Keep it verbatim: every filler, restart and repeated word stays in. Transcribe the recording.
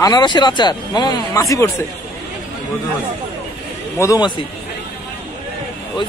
আনারসের আচার মামা, মাছি পড়ছে, মধুমাছি। ওই।